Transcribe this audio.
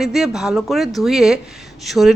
দিয়ে ভালো করে ধুয়ে শরীর।